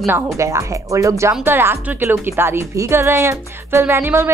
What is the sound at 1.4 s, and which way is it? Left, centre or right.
A woman's voice, right.